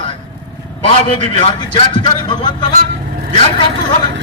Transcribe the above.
आहे. महाबोधी विहार, की ज्या ठिकाणी भगवंताला ज्ञान प्राप्त झालं.